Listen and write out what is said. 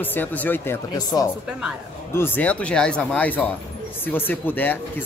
480, pessoal. Super mara. R$ 200 a mais, ó. Se você puder, quiser.